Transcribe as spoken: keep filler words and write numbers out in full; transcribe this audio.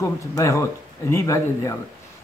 Komt bij God en niet bij de devil.